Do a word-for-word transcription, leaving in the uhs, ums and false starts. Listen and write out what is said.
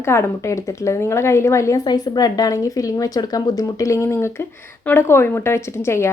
കാടമുട്ട എടുത്തിട്ടുള്ളത്. നിങ്ങളെ കയ്യിൽ വലിയ സൈസ് ബ്രെഡ് ആണെങ്കിൽ ഫില്ലിംഗ് വെച്ച് കൊടുക്കാൻ ബുദ്ധിമുട്ടില്ലെങ്കിൽ നിങ്ങൾക്ക് നമ്മുടെ കോഴിമുട്ട വെച്ചിട്ടും ചെയ്യാം.